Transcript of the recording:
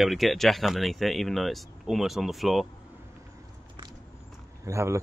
Able to get a jack underneath it, even though it's almost on the floor, and have a look.